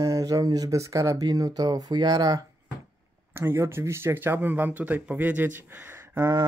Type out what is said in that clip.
Żołnierz bez karabinu to fujara. I oczywiście chciałbym wam tutaj powiedzieć,